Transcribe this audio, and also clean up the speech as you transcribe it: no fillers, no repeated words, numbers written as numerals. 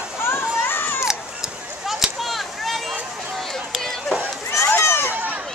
Drop the clock. Ready? 1, 2, 3.